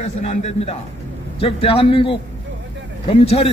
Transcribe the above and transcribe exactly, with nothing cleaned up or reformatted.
해서는 안 됩니다. 즉 대한민국 검찰이.